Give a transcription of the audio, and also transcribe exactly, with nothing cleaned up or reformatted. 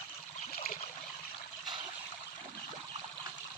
(no speech)